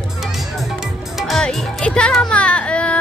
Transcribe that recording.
इधर हम।